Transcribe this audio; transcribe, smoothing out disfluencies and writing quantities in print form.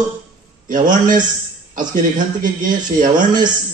Awareness আজকের এখান থেকে গিয়ে সেই অ্যাওয়ারনেস।